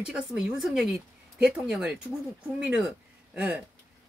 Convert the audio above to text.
찍었으면 윤석열이 대통령을 국민의.